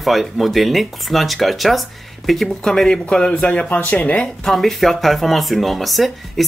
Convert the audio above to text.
modelini kutusundan çıkartacağız. Peki bu kamerayı bu kadar özel yapan şey ne? Tam bir fiyat performans ürünü olması.